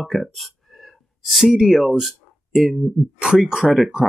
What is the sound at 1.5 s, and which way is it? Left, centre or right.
Speech, centre.